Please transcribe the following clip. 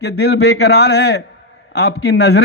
कि दिल बेकरार है, आपकी नजरें।